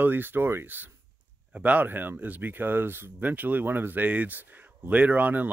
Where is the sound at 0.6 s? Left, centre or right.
Right.